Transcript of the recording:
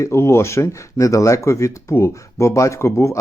Лошень недалеко від Пул, бо батько був.